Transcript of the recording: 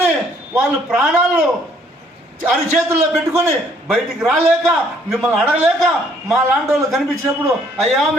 వాళ్ళు ప్రాణాలు అరిచేతుల్లో పెట్టుకొని బయటికి రాలేక, మిమ్మల్ని అడగలేక మా లాంటి వాళ్ళు కనిపించినప్పుడు అయ్యా.